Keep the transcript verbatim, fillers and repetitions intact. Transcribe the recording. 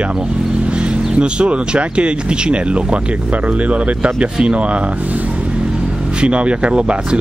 Non solo, c'è anche il Ticinello qua che è parallelo alla Vettabbia fino a, fino a via Carlo Bazzi.